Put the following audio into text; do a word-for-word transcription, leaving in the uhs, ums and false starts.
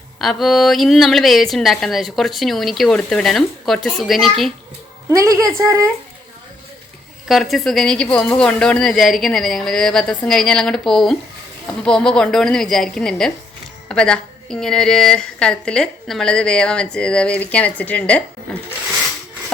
അപ്പോൾ ഇന്ന് നമ്മൾ വേവിച്ചുണ്ടാക്കാന്ന് വെച്ചു. കുറച്ച് ന്യൂനിക്ക് കൊടുത്തു വിടണം, കുറച്ച് സുകന്യക്ക്. ഇന്നലേക്ക് അച്ചാറ് കുറച്ച് സുകന്യക്ക് പോകുമ്പോൾ കൊണ്ടുപോകണമെന്ന് വിചാരിക്കുന്നുണ്ട്. ഞങ്ങളൊരു പത്ത് ദിവസം കഴിഞ്ഞാൽ അങ്ങോട്ട് പോവും. അപ്പോൾ പോകുമ്പോൾ കൊണ്ടുപോകണമെന്ന് വിചാരിക്കുന്നുണ്ട്. അപ്പോൾ അതാ ഇങ്ങനെ ഒരു കലത്തിൽ നമ്മളത് വേവാൻ വെച്ച് വേവിക്കാൻ വെച്ചിട്ടുണ്ട്. ഉം.